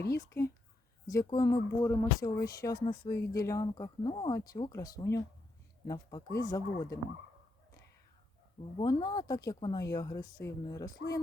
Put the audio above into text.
Різки, з якою ми боремося увесь час на своїх ділянках, ну а цю красуню навпаки заводимо. Вона, так як вона є агресивною рослиною,